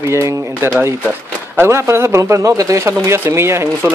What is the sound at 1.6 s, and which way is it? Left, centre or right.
Speech, right.